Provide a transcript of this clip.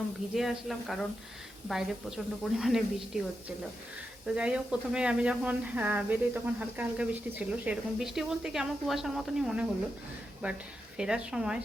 ভিজে আসলাম, কারণ বাইরে প্রচণ্ড পরিমাণে বৃষ্টি হচ্ছিলো। তো যাই হোক, প্রথমে আমি যখন বেরোই তখন হালকা হালকা বৃষ্টি ছিল, সেরকম বৃষ্টি বলতে কি আমার কুয়াশার মতনই মনে হলো, বাট ফেরার সময়।